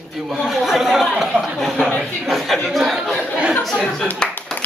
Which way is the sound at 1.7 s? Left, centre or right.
Centre.